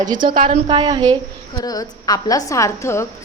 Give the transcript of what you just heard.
काळजीचं कारण काय आहे? खरंच आपला सार्थक.